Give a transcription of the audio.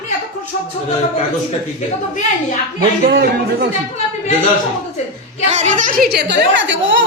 এতক্ষণ স্বচ্ছ কথা বলতেছিলেন। কাগজটা কি? এটা তো বেআইনি। আপনি আইনের কথা বলতেছেন, এখন আপনি বেআইনি কথা বলতেছেন। হ্যাঁ, রেজাল্ট শিটে তো ও।